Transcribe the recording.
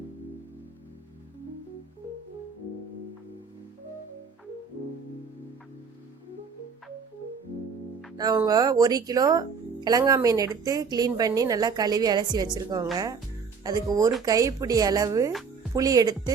நாங்கள் 1 கிலோ கிழங்கா மீன் எடுத்து க்ளீன் பண்ணி நல்லா கழுவி அலசி வச்சுருக்கோங்க. அதுக்கு ஒரு கைப்பிடி அளவு புளி எடுத்து